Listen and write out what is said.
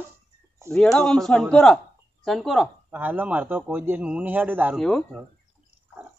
રેડો આમ સનકોરો સનકોરો. હાલો, મારે તો કોઈ દિવસ હું નહીં હેડે દારૂ. એવું?